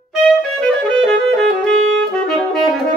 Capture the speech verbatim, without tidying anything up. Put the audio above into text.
(no speech)